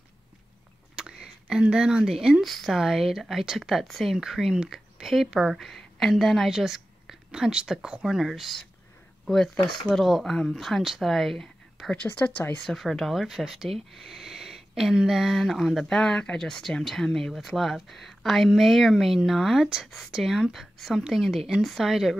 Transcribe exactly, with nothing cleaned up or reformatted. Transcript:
And then on the inside, I took that same cream paper and then I just punched the corners with this little um, punch that I purchased at Daiso for a dollar fifty. And then on the back, I just stamped Handmade with Love. I may or may not stamp something in the inside. It